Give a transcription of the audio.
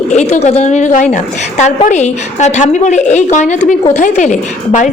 এই তো গজাননের গয়না। তারপরেই ঠাম্মি বলে, এই গয়না তুমি কোথায় পেলে? বাড়ি?